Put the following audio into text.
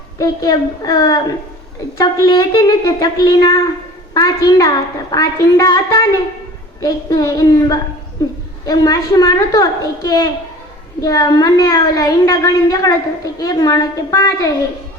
તે કે ચકલી હતી ને, તે ચકલીના પાંચ ઈંડા હતા. પાંચ ઈંડા હતા ને, તે એક માછીમાર હતો, તે કે મને ઓલા ઈંડા ગણીને દેખાડો. તો તે કે એક માણસ કે પાંચ હે.